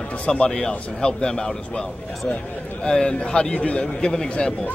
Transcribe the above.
To somebody else and help them out as well. Yes, sir. And how do you do that? Give an example.